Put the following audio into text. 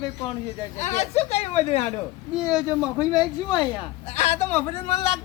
કોણ છે તે? આ શું કઈ બધું હાડો? બે જો મફઈ બાઈક શું અહીંયા? આ તો મફત મને લાગતું.